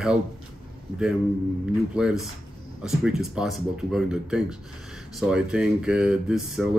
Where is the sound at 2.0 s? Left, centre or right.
Centre.